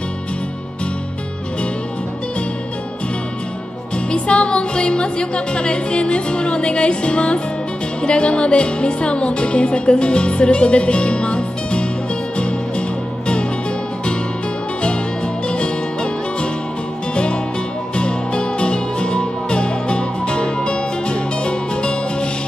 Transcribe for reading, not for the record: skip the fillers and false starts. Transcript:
ミサーモンと言います。よかったら SNS フォローお願いします。ひらがなでミサーモンと検索すると出てきます。